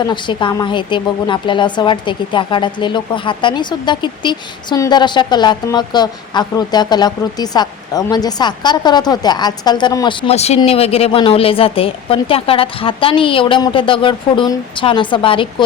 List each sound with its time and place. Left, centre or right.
0.0 s speech: centre